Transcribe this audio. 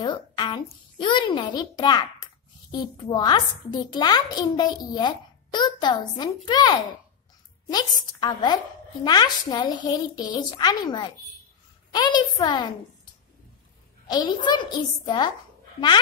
And urinary tract. It was declared in the year 2012. Next, our national heritage animal, elephant. Elephant is the